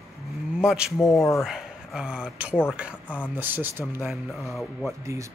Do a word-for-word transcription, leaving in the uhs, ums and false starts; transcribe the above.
Much more uh, torque on the system than uh, what these